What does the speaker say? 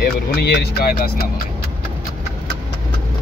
Bunun yeriş qaydasına bax.